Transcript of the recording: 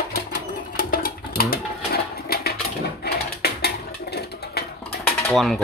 Con của.